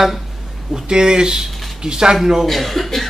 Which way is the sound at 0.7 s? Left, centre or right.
Centre.